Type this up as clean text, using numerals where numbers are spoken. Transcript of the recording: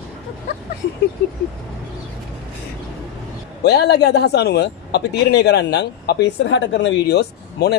ඔයාලගේ අදහස අනුව අපි තීරණය කරන්නම් අපි ඉස්සරහට කරන වීඩියෝස් මොන.